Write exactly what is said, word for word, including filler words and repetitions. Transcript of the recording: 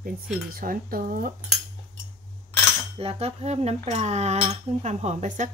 เป็นสี่ช้อนโต๊ะ แล้วก็เพิ่มน้ำปลาเพิ่มความหอมไปสัก